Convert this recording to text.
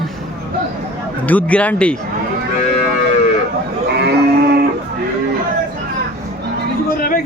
দুধ গ্যারান্টি।